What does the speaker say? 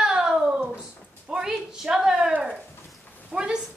For each other, for this